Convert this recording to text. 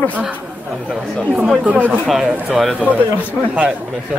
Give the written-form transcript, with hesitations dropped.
ありがとうございました。はい、いつもありがとうございます。はい、お願いします。